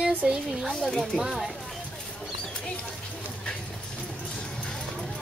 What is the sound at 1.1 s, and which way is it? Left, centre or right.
Speech, centre.